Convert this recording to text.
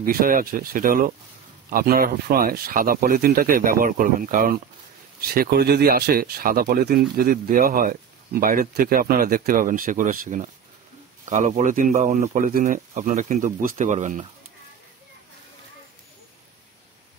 বিষয় আছে, সেটা হলো আপনারা সবসময় সাদা পলিথিনটাকে ব্যবহার করবেন, কারণ শেকড় যদি আসে, সাদা পলিথিন যদি দেওয়া হয় বাইরের থেকে আপনারা দেখতে পাবেন শেকড় আসছে কিনা। কালো পলিথিন বা অন্য পলিথিনে আপনারা কিন্তু বুঝতে পারবেন না।